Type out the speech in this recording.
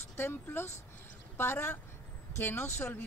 Templos para que no se olvide.